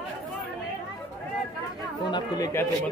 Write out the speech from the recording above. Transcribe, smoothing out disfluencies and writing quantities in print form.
कौन आपको लेके आते?